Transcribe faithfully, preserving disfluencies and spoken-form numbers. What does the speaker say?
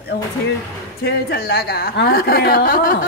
어, 제일 제일 잘 나가. 아, 그래요?